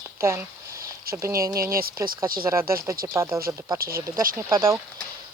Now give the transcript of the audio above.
ten, żeby nie spryskać i zaraz deszcz będzie padał, żeby patrzeć, żeby deszcz nie padał.